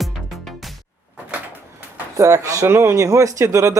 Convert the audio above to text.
Так, шановні гості, до.